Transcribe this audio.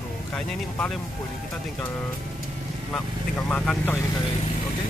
Kayaknya ini empal empuk ini, kita tinggal makan tok ini kayaknya. Oke.